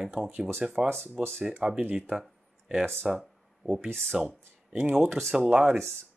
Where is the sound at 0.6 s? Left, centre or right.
Centre.